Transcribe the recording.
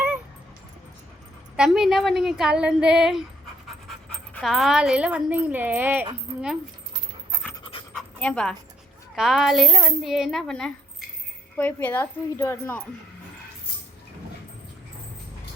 தம்பி என்ன பண்ணுங்க காலையிலேருந்து? காலையில் வந்தீங்களே இங்க. ஏன்பா காலையில் வந்து என்ன பண்ண? போய் இப்போ ஏதாவது தூக்கிட்டு வரணும்.